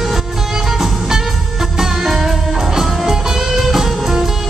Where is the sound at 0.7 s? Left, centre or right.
Centre.